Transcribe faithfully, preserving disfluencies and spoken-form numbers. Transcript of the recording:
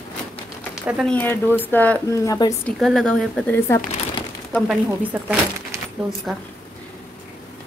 पता नहीं है डोल्स का यहाँ पर स्टिकर लगा हुआ है, पता नहीं सब कंपनी हो भी सकता है डोल्स का।